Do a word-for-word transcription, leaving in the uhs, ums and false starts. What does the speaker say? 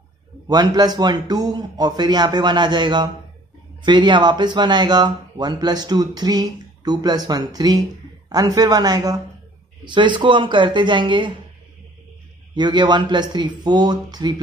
One plus one two, और फिर यहाँ पे वन आ जाएगा, फिर यहाँ वापस वन आएगा, one plus two three, two plus one three and फिर वन आएगा। सो, इसको हम करते जाएंगे। ये हो गया one plus three four, three.